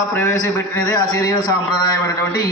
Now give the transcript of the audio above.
ప్రవేశపెట్టినది అశరీర సాంప్రదాయమైనటువంటి.